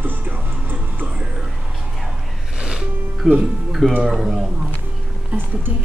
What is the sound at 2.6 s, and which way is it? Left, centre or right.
Music, centre.